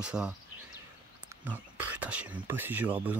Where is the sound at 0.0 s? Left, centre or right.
Centre.